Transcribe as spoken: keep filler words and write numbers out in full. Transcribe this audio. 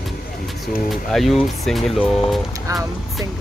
Okay, so are you single or? I'm single.